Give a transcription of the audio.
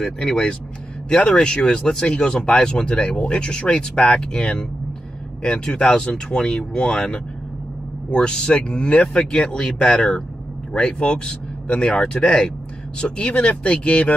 Anyways, the other issue is, let's say he goes and buys one today. Well, interest rates back in 2021 were significantly better, right, folks, than they are today. So even if they gave